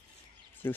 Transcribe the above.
Siêu.